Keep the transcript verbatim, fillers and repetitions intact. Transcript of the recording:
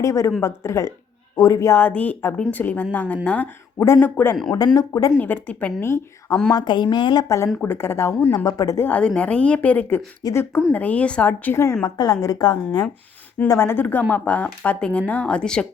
வரும் பக்தர்கள் ஒரு வியாதி அப்படின்னு சொல்லி வந்தாங்கன்னா உடனுக்குடன் உடனுக்குடன் நிவர்த்தி பண்ணி அம்மா கை மேலே பலன் கொடுக்கறதாவும் நம்பப்படுது. அது நிறைய பேருக்கு, இதுக்கும் நிறைய சாட்சிகள் மக்கள் அங்கே இருக்காங்க. இந்த வனதுர்கா அம்மா பா பார்த்திங்கன்னா அதிசக்தி.